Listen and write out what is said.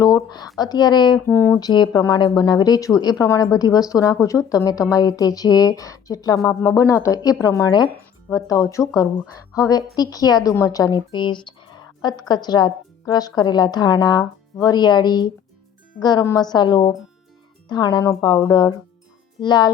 લોટ. અત્યારે હું જે પ્રમાણે બનાવી રહી છું એ પ્રમાણે બધી વસ્તુ નાખું છું. તમે તમારી રીતે જેટલા માપમાં બનાવતા હોય એ પ્રમાણે વત્તા ઓછું કરવું. હવે તીખી આદુ મરચાંની પેસ્ટ, અધકચરા ક્રશ કરેલા ધાણા, વરિયાળી, ગરમ મસાલો, ધાણાનો પાવડર, લાલ.